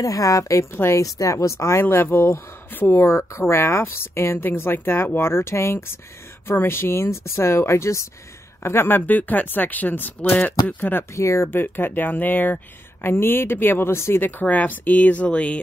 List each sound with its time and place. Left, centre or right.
0.0 s a woman's voice: left
11.1 s a woman's voice: left
11.5 s speech: left
14.4 s speech: left